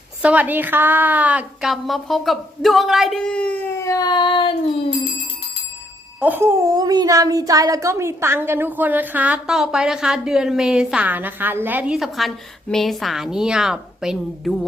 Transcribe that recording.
สวัสดีค่ะ กลับมาพบกับดวงรายเดือน โอ้โห มีนามีใจแล้วก็มีตังกันทุกคนนะคะ ต่อไปนะคะ เดือนเมษานะคะ และที่สำคัญเมษาเนี่ยเป็นดว